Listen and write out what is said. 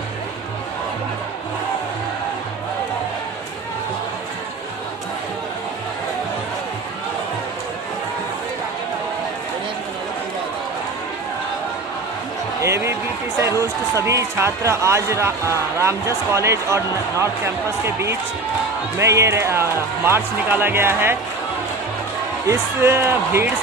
ABVP से रुष्ट सभी छात्र आज रामजस कॉलेज और नॉर्थ कैंपस के बीच में ये मार्च निकाला गया है। इस भीड़।